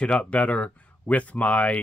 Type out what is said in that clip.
It up better with my